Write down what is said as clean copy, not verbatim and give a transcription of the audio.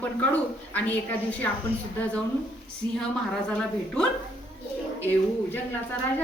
आपण काढू आणि एका दिवशी आपण सुद्धा जाऊन सिंह महाराजाला भेटून येऊ. जंगलाचा राजा.